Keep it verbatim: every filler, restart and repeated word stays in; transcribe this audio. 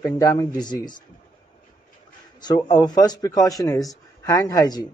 Pandemic disease. So our first precaution is hand hygiene.